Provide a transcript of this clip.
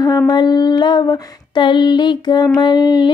మల్లవ తల్లిక మల్లి.